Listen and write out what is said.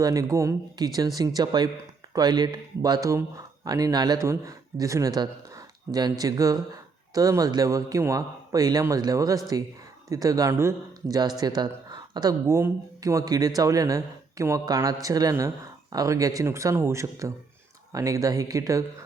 आणि गोम kitchen सिंकच्या pipe, toilet, bathroom आणि नाल्यातून दिसून येतात. ज्यांचे घर तळमजल्यावर किंवा पहिल्या मजल्यावर असते तिथं गांडूळ जास्त येतात. आता गोम किंवा किडे चावल्यानं किंवा कानात शिरल्यानं आरोग्याचे नुकसान होऊ शकतं. अनेकदा हे कीटक.